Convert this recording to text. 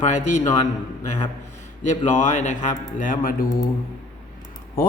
Priority none นะครับ เรียบร้อยนะครับ แล้วมาดู